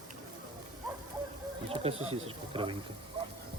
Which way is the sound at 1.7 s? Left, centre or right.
Centre.